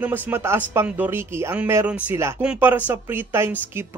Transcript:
Na mas mataas pang Doriki ang meron sila kumpara sa pre-time skip.